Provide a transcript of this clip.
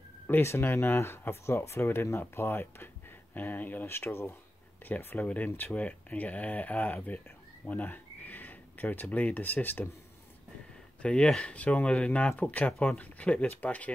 At least I know now I've got fluid in that pipe and I ain't going to struggle to get fluid into it and get air out of it when I go to bleed the system. So yeah, so I'm going to now put cap on, clip this back in.